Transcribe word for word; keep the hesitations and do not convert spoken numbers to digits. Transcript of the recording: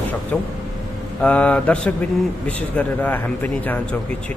सक्छौँ। दर्शकवृन्द, विशेष गरेर हामी पनि चाहन्छौँ कि छिटो।